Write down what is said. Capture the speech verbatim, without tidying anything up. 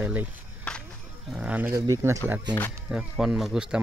લઈ. આને તો બીક નથી લાગતી, ફોનમાં ઘૂસતા.